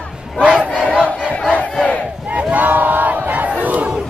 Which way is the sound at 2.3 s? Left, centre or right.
Right.